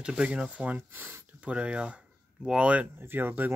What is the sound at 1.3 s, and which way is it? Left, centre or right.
Speech, centre.